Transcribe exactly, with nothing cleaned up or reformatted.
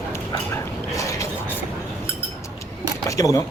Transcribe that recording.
맛있게 먹으면.